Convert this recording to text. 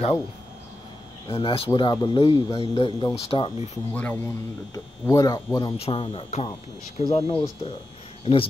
Go. And that's what I believe. Ain't nothing gonna stop me from what I want to do, what I'm trying to accomplish. Because I know it's there. And it's